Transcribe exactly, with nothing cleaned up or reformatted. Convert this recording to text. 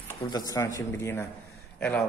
Burada çıxan kimi bir yenə əlavə.